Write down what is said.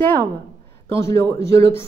Quand je l'observe.